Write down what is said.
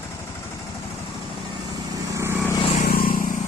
(no speech)